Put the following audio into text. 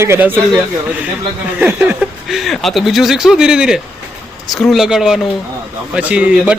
કે 10 રૂપિયા. આ તો બીજું શીખશું ધીરે ધીરે, સ્ક્રૂ લગાડવાનું પછી.